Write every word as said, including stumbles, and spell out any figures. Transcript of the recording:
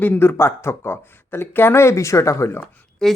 বিন্দুর পার্থক্য। তাহলে কেন এই বিষয়টা হইলো? এই।